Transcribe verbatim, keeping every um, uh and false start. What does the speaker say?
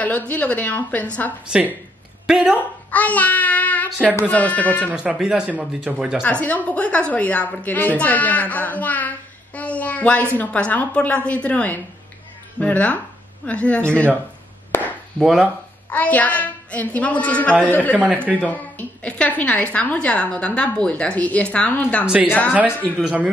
Lodgy lo que teníamos pensado. Sí, pero Hola. Se ha cruzado este coche en nuestras vidas y hemos dicho, pues ya está. Ha sido un poco de casualidad, porque le he Sí. dicho a Jonathan. Hola. Hola. Guay, si nos pasamos por la Citroën, ¿verdad? Ha sido así. Y mira, voilà. Que a- encima muchísimas Ay, es que me han escrito. Es que al final estábamos ya dando tantas vueltas y, y estábamos dando Sí, ya... ¿sabes? Incluso a mí.